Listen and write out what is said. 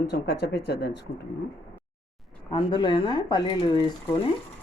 కొంచెం కచ్చపిచ్చ దంచుకుంటున్నాం. అందులోనే పల్లీలు వేసుకొని.